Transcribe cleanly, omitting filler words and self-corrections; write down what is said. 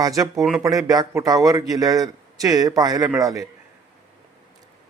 भाजप पूर्णपणे बॅकफुटावर गेल्याचे पाहायला मिळाले.